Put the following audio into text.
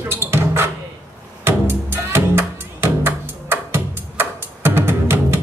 (no speech)